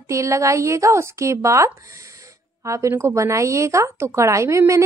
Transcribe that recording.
तेल लगाइएगा, उसके बाद आप इनको बनाइएगा। तो कढ़ाई में मैंने